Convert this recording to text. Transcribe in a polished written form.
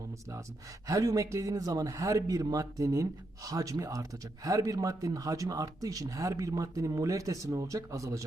Lazım. Helyum eklediğiniz zaman her bir maddenin hacmi artacak. Her bir maddenin hacmi arttığı için her bir maddenin molaritesi ne olacak? Azalacak.